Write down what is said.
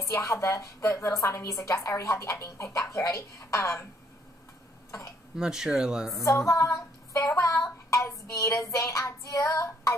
See, I had the little Sound of Music dress. I already had the ending picked out. Okay, ready? Okay. I'm not sure. So long, farewell, auf Wiedersehen, adieu.